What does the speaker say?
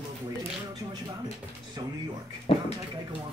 Locally, you never know too much about it. So New York, contact Geico.